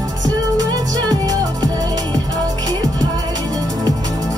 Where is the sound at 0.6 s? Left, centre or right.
Right.